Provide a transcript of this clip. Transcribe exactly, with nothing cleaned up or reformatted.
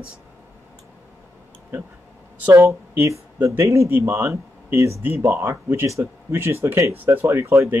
Yeah. So if the daily demand is D bar, which is the which is the case, that's why we call it daily.